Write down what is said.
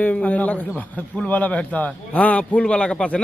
फूल वाला बैठता है। हाँ, फूल वाला के पास है ना।